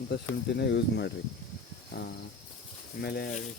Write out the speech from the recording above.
ಶುಂಠಿನ use ಮಾಡಿರಿ. ಆಮೇಲೆ.